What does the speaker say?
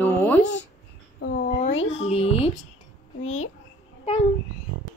Nose, lips, tongue.